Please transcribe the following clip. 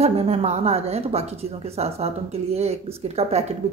घर में मेहमान आ जाएँ तो बाकी चीज़ों के साथ साथ उनके लिए एक बिस्किट का पैकेट भी।